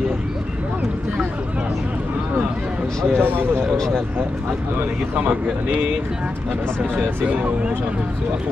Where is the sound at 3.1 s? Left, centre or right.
Right.